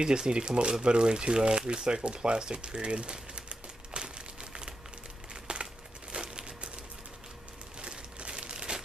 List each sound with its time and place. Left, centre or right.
0.0 s speech: right
2.0 s typewriter: right
5.3 s a sound: right
6.1 s crumpling: right
7.8 s crumpling: right